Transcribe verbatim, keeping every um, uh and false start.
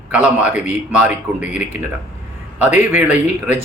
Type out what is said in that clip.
களமாகவே மாறிக்கொண்டு இருக்கின்றன. அதே வேளையில்.